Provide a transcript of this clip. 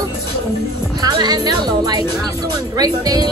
Holla at Mello. Like, he's doing great things.